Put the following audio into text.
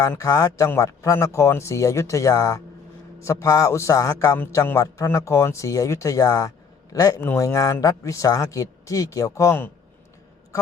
การค้าจังหวัดพระนครศรีอยุธยา สภาอุตสาหกรรมจังหวัดพระนครศรีอยุธยา และหน่วยงานรัฐวิสาหกิจที่เกี่ยวข้อง